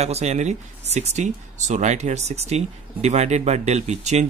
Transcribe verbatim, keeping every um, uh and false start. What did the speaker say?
आएको छ यहाँनिर sixty so write here sixty divided by del P change.